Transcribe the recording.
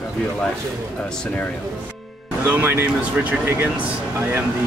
Real life scenario. Hello, my name is Richard Higgins. I am the